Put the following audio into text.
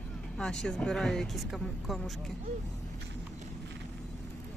А, ще збирає якісь камушки.